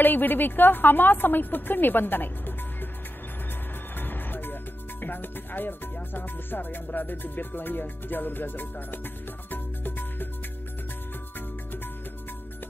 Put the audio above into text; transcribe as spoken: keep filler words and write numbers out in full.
விடுவிக்க ஹமாஸ் அமைப்புக்கு நிபந்தனை. Tangki air yang sangat besar yang berada di Beit Lahia, jalur Gaza Utara.